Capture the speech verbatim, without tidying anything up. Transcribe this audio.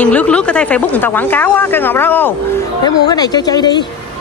Lướt lướt cái thấy Facebook người ta quảng cáo á, cái Ngọc đó ô để mua cái này cho chay đi.